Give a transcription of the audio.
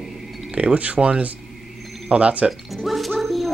Okay, which one is... Oh, that's it.